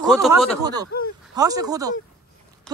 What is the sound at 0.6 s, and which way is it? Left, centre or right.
Speech, centre.